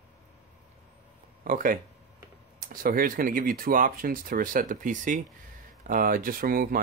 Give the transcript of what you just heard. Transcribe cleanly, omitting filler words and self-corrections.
Okay, so here's going to give you two options to reset the PC. Just remove my